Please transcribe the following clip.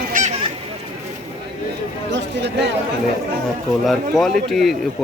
কলার কোয়ালিটির উপর।